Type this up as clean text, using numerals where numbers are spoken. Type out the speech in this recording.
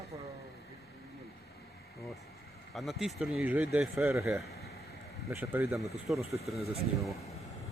Ось. А на тій стороні вже йде ФРГ. Ми ще перейдемо на ту сторону, з тої сторони заснімемо.